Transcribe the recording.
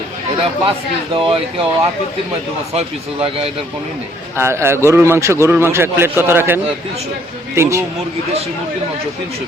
এটা 5 পিস দেওয়া হয়, কেউ আকৃতির মাধ্যমে 6 পিসও জায়গা, এটার কোনোই নেই। আর গরুর মাংস এক প্লেট কত রাখেন? 300। 300। গরু, মুরগি, দেশি মুরগির মাংস 300।